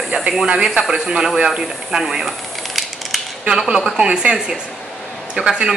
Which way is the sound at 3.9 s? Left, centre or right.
Right.